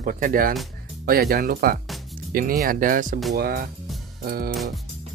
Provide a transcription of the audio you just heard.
Boardnya. Dan oh ya, jangan lupa ini ada sebuah